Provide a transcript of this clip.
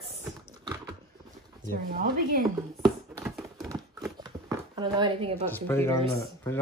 That's where it all begins. I don't know anything about Just put it on computers.